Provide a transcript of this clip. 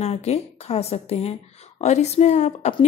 के खा सकते हैं। और इसमें आप अपनी